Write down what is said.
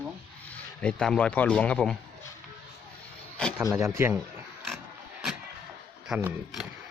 ในตามรอยพ่อหลวงครับผม ท่านอาจารย์เที่ยง ท่าน